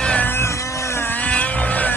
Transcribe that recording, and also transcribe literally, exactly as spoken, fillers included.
(no speech)